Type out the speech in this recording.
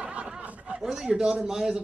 Or that your daughter Maya's a